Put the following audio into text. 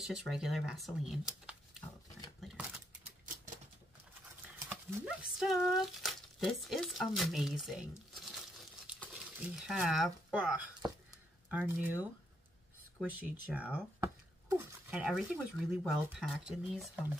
It's just regular Vaseline. I'll open that up later. Next up, this is amazing. We have our new squishy gel. Ooh, and everything was really well packed in these.